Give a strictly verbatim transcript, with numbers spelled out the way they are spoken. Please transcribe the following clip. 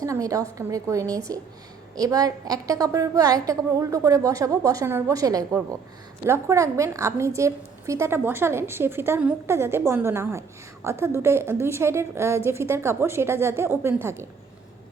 আমি এটা অফ ক্যামেরায় করে নিয়েছি। এবার একটা কাপড়ের উপর আরেকটা কাপড় উল্টো করে বসাবো, বসানোর পর সেলাই করব। লক্ষ্য রাখবেন আপনি যে ফিতাটা বসালেন সে ফিতার মুখটা যাতে বন্ধ না হয়, অর্থাৎ দুটাই দুই সাইডের যে ফিতার কাপড় সেটা যাতে ওপেন থাকে।